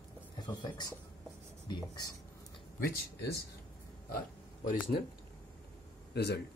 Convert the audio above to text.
f of x dx, which is our original result.